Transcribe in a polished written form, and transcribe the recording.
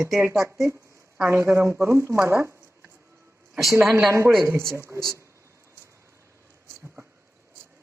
तेल टाकते आणि गरम करून तुम्हाला असे लहान लहान गोळे घ्यायचे असे.